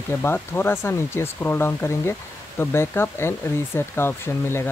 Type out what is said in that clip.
के बाद थोड़ा सा नीचे स्क्रॉल डाउन करेंगे तो backup and reset का ऑप्शन मिलेगा।